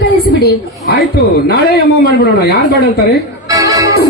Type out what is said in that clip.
ಕಳಿಸಿಬಿಡಿ. ಆಯ್ತು, ನಾಳೆ ಯಮ ಮಾಡ್ಬಿಡೋಣ. ಯಾರು ಬೇಡ ಅಂತಾರೆ?